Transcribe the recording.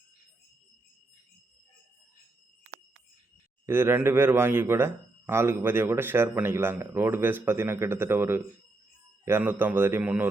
இது ரெண்டு பேர் வாங்கி கூட ஆளுக்கு பதியாக கூட ஷேர் பண்ணிக்கலாங்க. ரோடு பேஸ் பார்த்திங்கன்னா கிட்டத்தட்ட ஒரு 250 அடி 300.